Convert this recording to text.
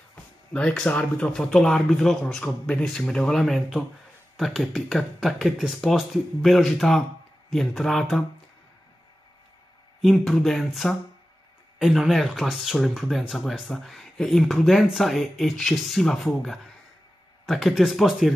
Da ex arbitro ho fatto l'arbitro, conosco benissimo il regolamento, tacchetti esposti, velocità di entrata, imprudenza, e non è solo imprudenza questa, è imprudenza e eccessiva fuga. Tacchetti esposti.